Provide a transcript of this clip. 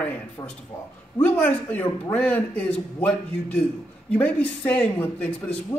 Brand, first of all. Realize your brand is what you do. You may be saying one thing, but it's